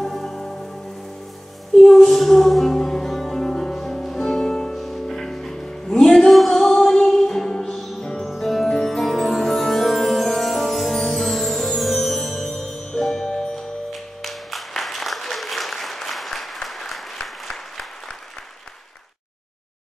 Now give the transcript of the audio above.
Już go nie dogonisz.